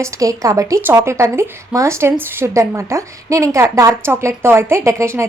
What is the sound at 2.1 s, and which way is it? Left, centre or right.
A woman's voice, right.